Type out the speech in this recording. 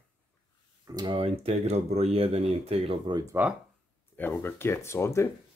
Integral broj 1 i integral broj 2. Evo ga kec ovde.